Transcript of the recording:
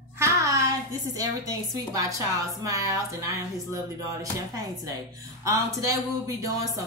Hi, this is Everything Sweet by Charles Miles, and I am his lovely daughter Champagne today. Today we will be doing some